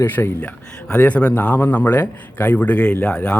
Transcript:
രക്ഷയില്ല. അതേസമയം നാമം നമ്മളെ കൈവിടുകയില്ല.